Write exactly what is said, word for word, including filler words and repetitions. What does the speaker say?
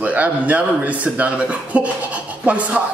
Like, I've never really sit down and be like, oh, my side.